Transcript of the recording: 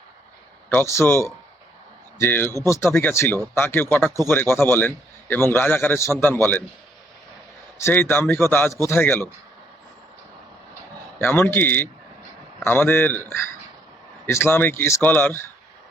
Talk show যে উপস্থাপিকা ছিল তাকেও কটাক্ষ করে কথা বলেন এবং রাজাকারের সন্তান বলেন। সেই দাম্ভিকতা আজ কোথায় গেল? এমনকি আমাদের ইসলামিক স্কলার।